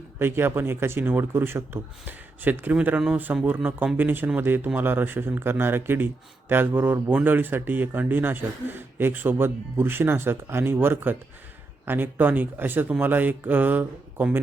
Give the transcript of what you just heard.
पैकी आपण एकाची निवड करू शकतो. शेतकरी मित्रांनो, संपूर्ण कॉम्बिनेशनमध्ये तुम्हाला रसशोषण करणाऱ्या किडी, त्याचबरोबर बोंडअळीसाठी एक अंडीनाशक, एक सोबत बुरशीनाशक आणि वरखत आणि एक टॉनिक अशा तुम्हाला एक कॉम्बिनेशन.